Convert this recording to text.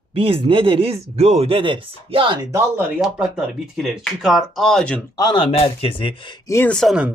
biz ne deriz? Gövde deriz. Yani dalları, yaprakları, bitkileri çıkar. Ağacın ana merkezi insanın